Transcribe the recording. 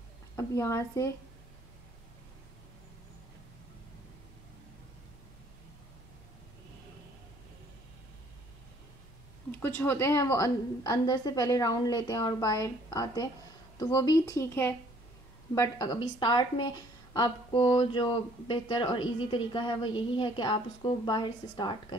अब यहाँ से कुछ होते हैं वो अंदर से पहले राउंड लेते हैं और बाहर आते हैं, तो वो भी ठीक है, बट अभी स्टार्ट में आपको जो बेहतर और इजी तरीका है वो यही है कि आप उसको बाहर से स्टार्ट करें।